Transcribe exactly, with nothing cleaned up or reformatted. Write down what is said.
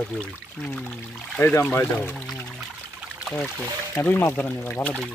হুম। এই দাম ভাই দাও। ওকে, হ্যাঁ, রুই মাছ ধরেন এবার ভালো দেখি।